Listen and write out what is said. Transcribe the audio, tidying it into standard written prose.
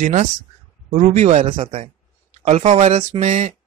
Genus Ruby virus आता है। Alpha virus में